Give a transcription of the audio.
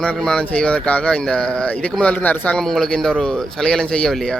புனர்நிர்மாணம் செய்வதற்காக இந்த இதுக்கு முதல்ல இருந்த அரசாங்கம் உங்களுக்கு எந்த ஒரு சலுகைகளும் செய்யவில்லையா?